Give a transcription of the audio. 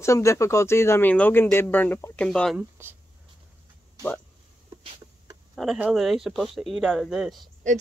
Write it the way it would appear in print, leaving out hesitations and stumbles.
Some difficulties. I mean, Logan did burn the fucking buns. But how the hell are they supposed to eat out of this?